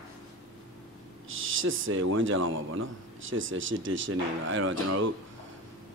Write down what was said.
80ဝန်းကျင်လောက်မှာပေါ့နော်80 88နေတော့အဲ့တော့ကျွန်တော်တို့။